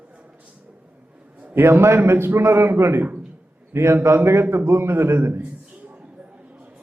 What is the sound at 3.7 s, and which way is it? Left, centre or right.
Speech, right.